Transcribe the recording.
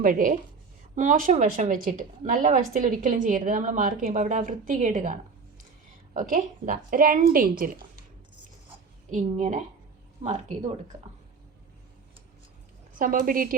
ചെയ്യുമ്പോഴേ മോശം വശം വെച്ചിട്ട്, നല്ല വശത്തിൽ ഒരിക്കലും ചെയ്യരുത്. നമ്മൾ മാർക്ക് ചെയ്യുമ്പോൾ അവിടെ ആ വൃത്തികേട് കാണും. ഓക്കെ, ഇതാ 2 ഇഞ്ചിൽ ഇങ്ങനെ മാർക്ക് ചെയ്ത് കൊടുക്കുക. സംഭവം പിടികിട്ടിയോ?